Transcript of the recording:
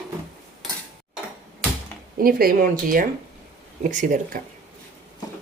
ഇനി flame on ചെയ്യാം. Mix ചെയ്തെടുക്കാം.